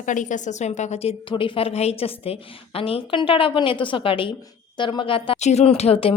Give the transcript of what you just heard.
सकाळी कसं स्वयंपाकाची थोडीफार घाईच असते आणि कंटाळा पण येतो सकाळी. तर मग आता चिरून ठेवते.